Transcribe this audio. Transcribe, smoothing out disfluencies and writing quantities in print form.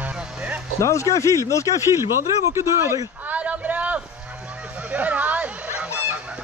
Nei, nå skal jeg filme, André! Må ikke du ødelegge. Her, Andreas! Kjør her!